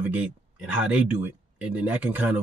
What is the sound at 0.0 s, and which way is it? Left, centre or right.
Speech, centre.